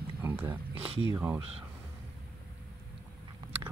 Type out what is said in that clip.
Van de Gyro's.